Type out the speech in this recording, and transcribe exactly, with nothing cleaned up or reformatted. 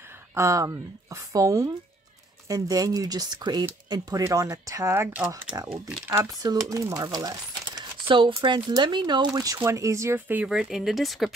um, a foam, and then you just create and put it on a tag. Oh, that will be absolutely marvelous. So friends, let me know which one is your favorite in the description.